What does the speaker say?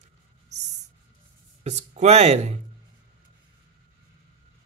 Square.